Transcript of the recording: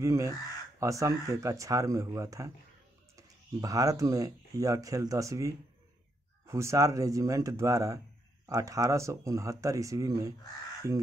में असम के कछार में हुआ था। भारत में यह खेल 10वीं हुसार रेजिमेंट द्वारा 1869 ईस्वी में।